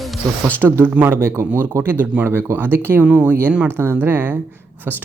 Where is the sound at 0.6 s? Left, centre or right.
Right.